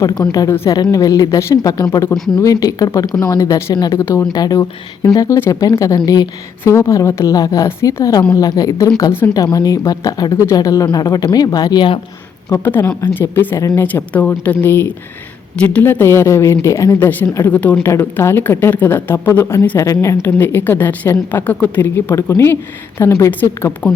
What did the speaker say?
పడుకుంటాడు. శరణ్య వెళ్ళి దర్శన్ పక్కన పడుకుంటుంది. నువ్వేంటి ఇక్కడ పడుకున్నావు అని దర్శన్ అడుగుతూ ఉంటాడు. ఇందాకలా చెప్పాను కదండి, శివపార్వతుల్లాగా సీతారాముల్లాగా ఇద్దరం కలిసి ఉంటామని, భర్త అడుగుజాడల్లో నడవటమే భార్య గొప్పతనం అని చెప్పి శరణ్య చెప్తూ ఉంటుంది. జిడ్డులా తయారవేంటి అని దర్శన్ అడుగుతూ ఉంటాడు. తాళి కట్టారు కదా తప్పదు అని శరణ్య అంటుంది. ఇక దర్శన్ పక్కకు తిరిగి పడుకుని తన బెడ్షీట్ కప్పుకుంటూ.